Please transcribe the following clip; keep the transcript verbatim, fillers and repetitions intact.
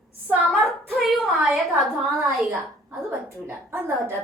സമർത്ഥയുമായ കഥാനായിക. അത് പറ്റൂല. എന്താ പറ്റാത്ത?